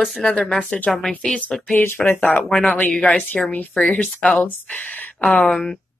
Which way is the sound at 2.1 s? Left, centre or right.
Left.